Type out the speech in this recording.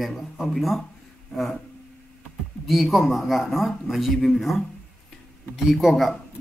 လိုက်ပါဟုတ်ပြီနော်။အဲဒီကော့မှာကနော်ဒီမှာရေးပေးမယ်နော်။ဒီကော့က